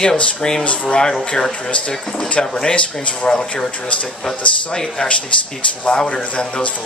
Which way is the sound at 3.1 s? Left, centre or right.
Left.